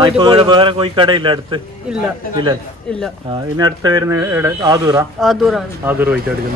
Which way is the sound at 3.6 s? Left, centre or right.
Centre.